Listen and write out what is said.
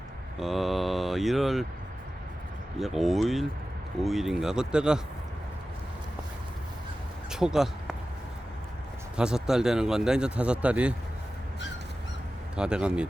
1월 약 5일, 5일인가 그때가 초가 5달 되는 건데 이제 5달이 다 돼갑니다.